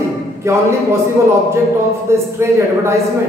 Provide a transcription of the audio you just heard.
कि only possible object of the strange advertisement.